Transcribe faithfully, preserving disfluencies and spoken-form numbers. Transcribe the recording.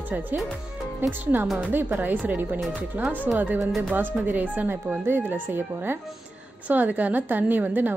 வச்சாச்சு. நெக்ஸ்ட் நாம் வந்து இப்போ ரைஸ் ரெடி பண்ணி வச்சுக்கலாம். ஸோ அது வந்து பாஸ்மதி ரைஸாக நான் இப்போ வந்து இதில் செய்ய போகிறேன். ஸோ அதுக்கான தண்ணி வந்து நான்